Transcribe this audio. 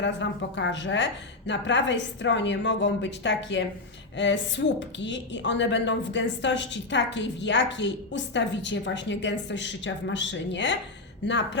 Zaraz Wam pokażę. Na prawej stronie mogą być takie słupki i one będą w gęstości takiej, w jakiej ustawicie właśnie gęstość szycia w maszynie. Na